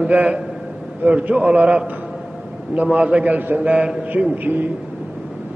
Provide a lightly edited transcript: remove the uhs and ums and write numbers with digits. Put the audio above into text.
Örtü olarak namaza gelsinler. Çünkü.